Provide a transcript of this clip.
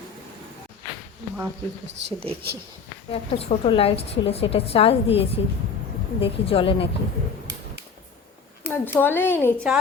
মা কী করছে দেখি। একটা ছোট লাইট ছিল, সেটা চার্জ দিয়েছি, দেখি জ্বলে নাকি। না, জ্বলেই নি। চার্জ।